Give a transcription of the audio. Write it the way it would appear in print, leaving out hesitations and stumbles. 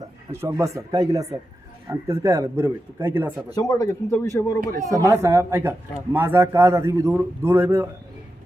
आणि शॉक बसला, काय केलं असतं आणि त्याचं काय आलं बरं वाईट काय केलं असतं आपण? 100% तुमचा विषय बरोबर आहे. तर मला सांगा, ऐका, माझा काल रात्री मी 2 2 वाजेपर्यंत.